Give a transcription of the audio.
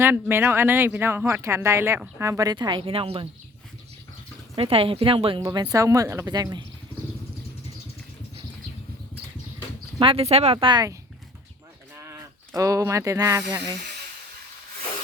อนแม่น้องอเนยพี่น้องฮอดขานใดแล้วห้ามบ่ได้ถ่ายพี่น้องเบิ่ง บ่ได้ถ่ายให้พี่น้องเบิ่งบ่แม่นซองมื้อเราไปจักไหน มาแต่ไสบ่าวใต้ มาแต่นา โอ้มาแต่หน้าพี่น้องเอ้ย